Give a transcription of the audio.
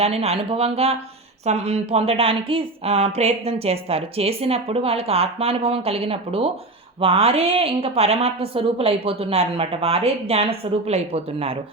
దానిని అనుభవంగా పొందడానికి ప్రయత్నం చేస్తారు. చేసినప్పుడు వాళ్ళకి ఆత్మానుభవం కలిగినప్పుడు వారే ఇంకా పరమాత్మ స్వరూపులు అయిపోతున్నారు అనమాట. వారే జ్ఞాన స్వరూపులు అయిపోతున్నారు.